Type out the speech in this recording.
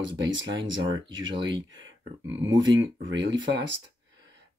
Bass lines are usually moving really fast.